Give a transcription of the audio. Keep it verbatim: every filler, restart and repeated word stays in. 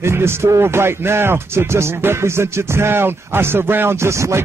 In your store right now, so just represent your town. I surround just like.